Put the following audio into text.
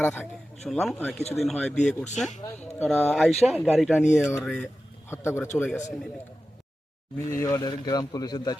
থাকে শুনলাম কিছুদিন হয় বিয়ে করছে, ওরা আইসা গাড়িটা নিয়ে ওরে হত্যা করে চলে গেছে মেবি। আমি এই ওয়ার্ডের গ্রাম পুলিশের দায়িত্ব।